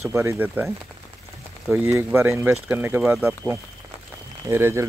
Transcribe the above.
सुपारी देता है। तो ये एक बार इन्वेस्ट करने के बाद आपको ये रिजल्ट।